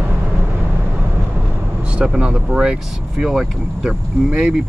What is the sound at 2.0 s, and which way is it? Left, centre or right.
Speech, centre.